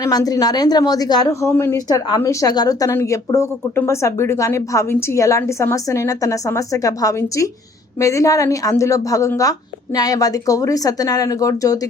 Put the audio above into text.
మంత్రి నరేంద్ర మోదీ గారు, home minister Amit Shah గారు తనను ఎప్పుడూ ఒక కుటుంబ సభ్యుడిగానే భావించి ఎలాంటి సమస్యనైనా తన సమస్యగా భావించి మెదిలారని, అందులో భాగంగా న్యాయవాది కొవ్వూరి సత్యనారాయణ గౌడ్, జ్యోతి.